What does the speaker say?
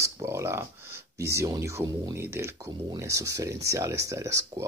Scuola, visioni comuni del comune sofferenziale stare a scuola.